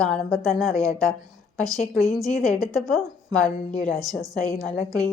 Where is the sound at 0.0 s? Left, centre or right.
Centre.